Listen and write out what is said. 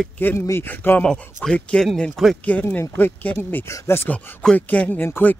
Quicken me. Come on. Quicken and quicken and quicken me. Let's go. Quicken and quicken.